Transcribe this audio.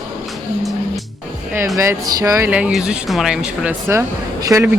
Evet, şöyle 103 numaraymış burası. Şöyle bir